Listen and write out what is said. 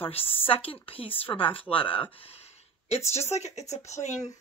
Our second piece from Athleta. It's just like, it's a plain